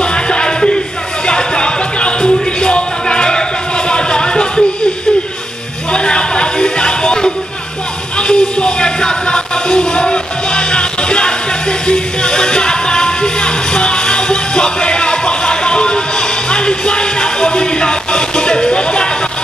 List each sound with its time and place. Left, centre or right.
0.0 s music: centre
5.9 s a sound: centre
8.2 s music: centre